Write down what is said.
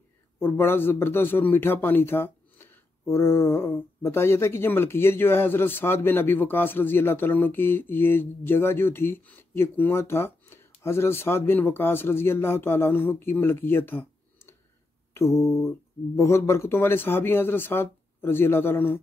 और बड़ा ज़बरदस्त और मीठा पानी था। और बताया जाता है कि ये मलकियत जो है हज़रत साद बिन अबी वक़ास रज़ी अल्लाह तआला अन्हु की ये जगह जो थी, ये कुआं था, हज़रत साद बिन वक़ास रज़ी अल्लाह तआला अन्हु की मलकियत था। तो बहुत बरकतों वाले सहाबी हैं हज़रत साद रज़ी अल्लाह तआला अन्हु।